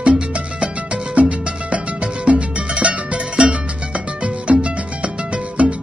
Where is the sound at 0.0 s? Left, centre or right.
Right.